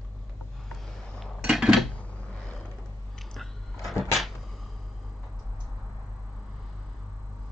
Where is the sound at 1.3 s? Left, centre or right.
Centre.